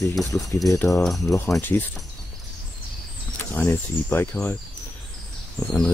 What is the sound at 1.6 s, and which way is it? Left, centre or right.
Speech, left.